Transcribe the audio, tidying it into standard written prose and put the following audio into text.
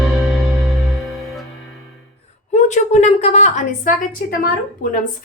હું છું પૂનમ કવા અને સ્વાગત છે તમારું પૂનમ.